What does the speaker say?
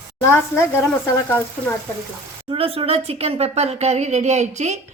லாஸ்ட்டில் garam masala 1/4 spoon add பண்ணிக்கலாம். சுட சுட சிக்கன் பெப்பர் கறி ரெடி ஆயிடுச்சு.